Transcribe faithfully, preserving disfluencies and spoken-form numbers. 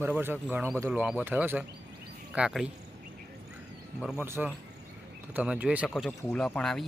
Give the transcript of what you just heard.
બરાબર છે. ઘણો બધો લાંબો થયો છે કાકડી, બરાબર છે. તો તમે જોઈ શકો છો, ફૂલા પણ આવી.